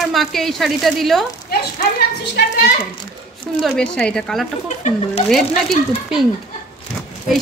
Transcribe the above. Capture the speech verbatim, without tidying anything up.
মাকে এই শাড়িটা দিল, সুন্দর বেশ শাড়িটা, কালারটা খুব সুন্দর, রেড না কিন্তু পিঙ্ক। এই।